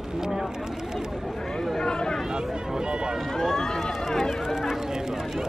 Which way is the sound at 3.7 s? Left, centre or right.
Centre.